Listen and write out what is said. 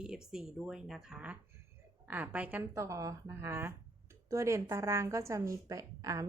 FC ด้วยนะคะ ไปกันต่อนะคะ ตัวเด่นตารางก็จะมีไป